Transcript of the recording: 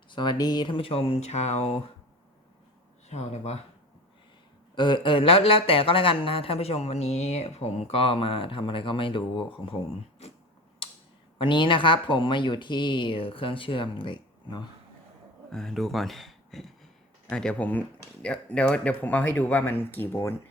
สวัสดีท่านผู้ชมชาวอะไรวะ เออเออแล้วแต่ก็แล้วกันนะท่านผู้ชมวันนี้ผมก็มาทำอะไรก็ไม่รู้ของผม วันนี้นะครับ ผมมาอยู่ที่เครื่องเชื่อมเหล็กเนาะดูก่อน เดี๋ยวผมเอาให้ดูว่ามันกี่โวลต์